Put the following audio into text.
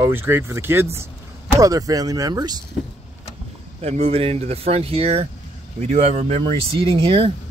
Always great for the kids or other family members. Then moving into the front here, we do have our memory seating here.